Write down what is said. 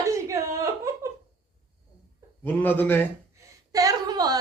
Aşkım. Bunun adı ne? Termos.